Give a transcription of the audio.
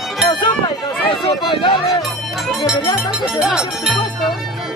Supay, dale. Debería estar que se va, por supuesto.